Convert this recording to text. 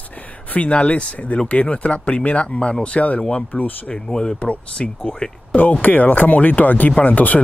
Finales de lo que es nuestra primera manoseada del OnePlus 9 Pro 5G. Ok, ahora estamos listos aquí para entonces.